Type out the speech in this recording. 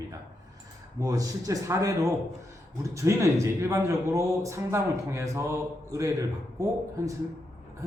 뭐 실제 사례로 저희는 이제 일반적으로 상담을 통해서 의뢰를 받고.